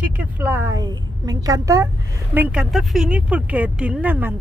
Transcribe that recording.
Chick-fil-A. Me encanta Phoenix porque tienen las